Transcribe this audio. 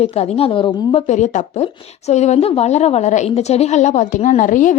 வைக்காதீங்க, அது ரொம்ப பெரிய தப்பு. ஸோ இது வந்து வளர வளர இந்த செடிகள்லாம் பார்த்துட்டிங்கன்னா நிறைய.